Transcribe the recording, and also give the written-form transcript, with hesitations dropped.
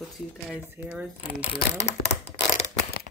Put you guys here as usual.